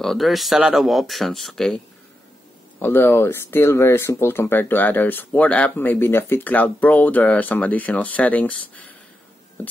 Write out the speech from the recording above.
So there's a lot of options, okay? Although it's still very simple compared to other support app. Maybe in the FitCloud Pro there are some additional settings. But